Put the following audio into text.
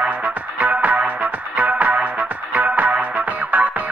(no speech)